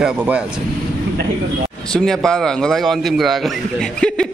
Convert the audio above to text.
अब भइहाल्छ। सुम्निया पाराहरूको लागि अन्तिम ग्राहक।